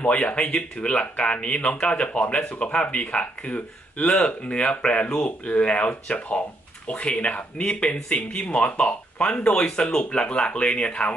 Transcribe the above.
หมออยากให้ยึดถือหลักการนี้น้องก้าวจะผอมและสุขภาพดีค่ะ คือเลิกเนื้อแปรรูปแล้วจะผอม โอเคนะครับ นี่เป็นสิ่งที่หมอตอบ เพราะฉะนั้นโดยสรุปหลักๆ เลยเนี่ยถาม